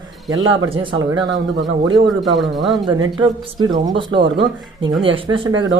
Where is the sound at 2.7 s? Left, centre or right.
Centre.